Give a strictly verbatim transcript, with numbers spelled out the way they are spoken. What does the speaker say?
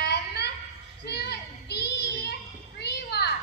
M to V, free walk.